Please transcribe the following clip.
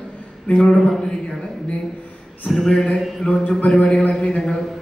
നിങ്ങളോട് പറഞ്ഞിരിക്കുകയാണ്. ഇനി സിനിമയുടെ ലോഞ്ചും പരിപാടികളൊക്കെ ഞങ്ങൾ.